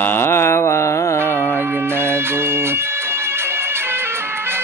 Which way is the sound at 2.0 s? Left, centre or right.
Right.